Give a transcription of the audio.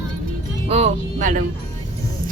O madam.